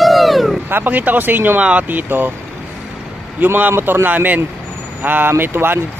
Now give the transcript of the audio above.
Papakita ko sa inyo mga katito yung mga motor namin. May 200.